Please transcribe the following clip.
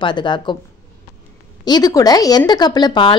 பாதுகாக்கும். இது கூட எந்த கப்பில் பால்